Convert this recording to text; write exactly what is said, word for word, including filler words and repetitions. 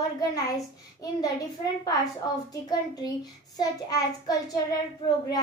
Organized in the different parts of the country, such as cultural programs.